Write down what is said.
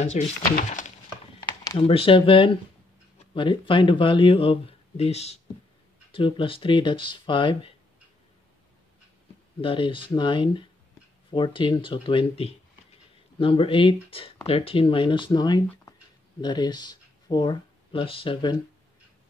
Answer is 3. Number 7, find the value of this 2 plus 3, that's 5. That is 9, 14, so 20. Number 8, 13 minus 9, that is 4 plus 7,